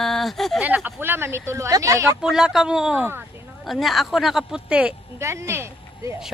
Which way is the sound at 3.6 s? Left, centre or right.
Centre.